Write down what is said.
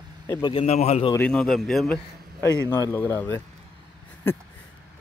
Ay, porque andamos al sobrino también, ¿ves? Ay, si no se logra ver.